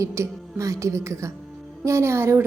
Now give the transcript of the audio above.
Minute മാറ്റിവെക്കുക. ഞാൻ ആരോട്.